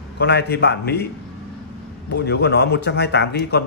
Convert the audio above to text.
Con này thì bản Mỹ, bộ nhớ của nó 128 GB, còn.